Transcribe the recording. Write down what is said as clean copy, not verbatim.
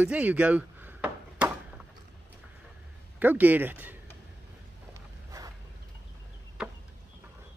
There you go. Go get it.